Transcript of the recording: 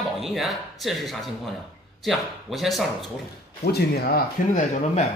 宝银元，这是啥情况呀？这样，我先上手瞅瞅。我今天啊，肯定得叫他卖。